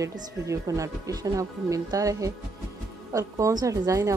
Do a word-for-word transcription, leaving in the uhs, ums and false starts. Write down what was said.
Latest video का notification आपको मिलता रहे। और कौन सा डिज़ाइन।